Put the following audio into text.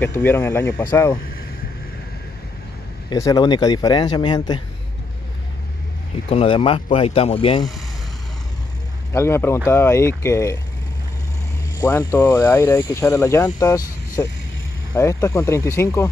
Que estuvieron el año pasado. Esa es la única diferencia, mi gente. Y con lo demás, pues ahí estamos bien. Alguien me preguntaba ahí que cuánto de aire hay que echarle a las llantas. A estas con 35.